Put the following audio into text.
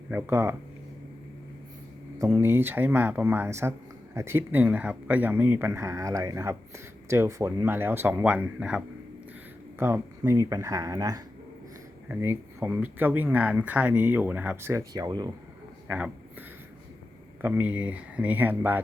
แล้วก็ ตรงนี้ใช้มาประมาณสักอาทิตย์หนึ่งนะครับ ก็ยังไม่มีปัญหาอะไรนะครับ เจอฝนมาแล้ว 2 วันนะครับ ก็ไม่มีปัญหานะ อันนี้ผมก็วิ่งงานค่ายนี้อยู่นะครับ เสื้อเขียวอยู่นะครับ ก็มีอันนี้ handlebar.